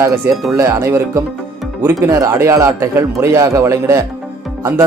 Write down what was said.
சேர்த்துள்ள அனைவருக்கும் உறுப்பினர் அடையாள அட்டைகள் முறையாக வழங்கிட அந்த.